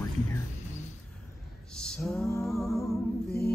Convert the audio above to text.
Working here.